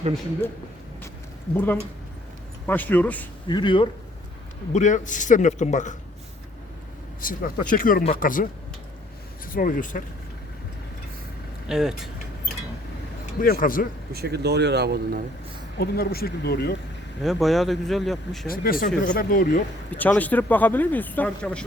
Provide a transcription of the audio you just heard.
Ben şimdi buradan başlıyoruz. Yürüyor. Buraya sistem yaptım bak. Hatta çekiyorum bak gazı. Siz onu göster. Evet. Bu el gazı. Bu şekilde doğruyor abi odunları. Odunları bu şekilde doğruyor. Bayağı da güzel yapmış ya. Kesiyor. İşte 5 santime kadar doğruyor. Bir çalıştırıp bakabilir miyiz usta? Tabii çalıştır.